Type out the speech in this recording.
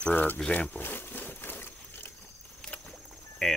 For our example.